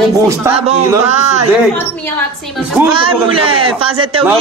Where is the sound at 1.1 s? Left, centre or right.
Centre.